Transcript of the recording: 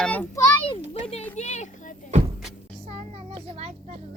Поїзд буде їхати. Сана називають.